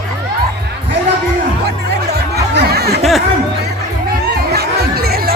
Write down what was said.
ใครรับดีอ่ะ คนอื่นโดดมา